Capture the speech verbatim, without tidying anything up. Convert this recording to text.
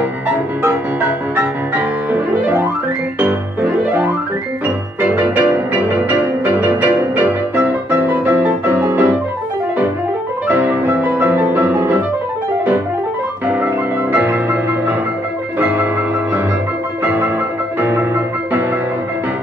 (no speech)